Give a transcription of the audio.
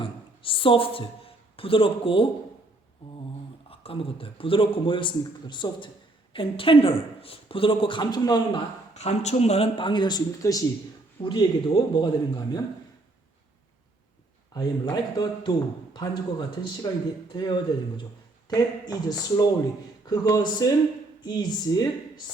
Soft, 부드럽고 까먹었다. 부드럽고 뭐였습니까? 부드럽고 soft and tender, 부드럽고 감촉나는 빵이 될 수 있듯이 우리에게도 뭐가 되는가 하면 I am like the dough, 반죽과 같은 시간이 되어야 되는 거죠. That is slowly, 그것은 is.